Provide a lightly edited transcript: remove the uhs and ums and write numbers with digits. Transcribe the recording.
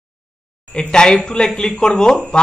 এই টাইপ টুলে ক্লিক করব।